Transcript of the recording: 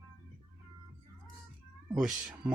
Ось.